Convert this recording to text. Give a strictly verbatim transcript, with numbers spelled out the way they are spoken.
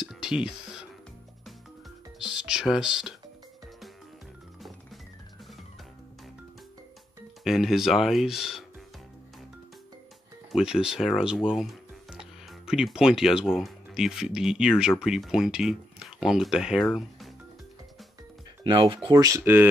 Teeth, his chest, and his eyes, with his hair as well. Pretty pointy as well. The, the ears are pretty pointy, along with the hair. Now, of course, uh,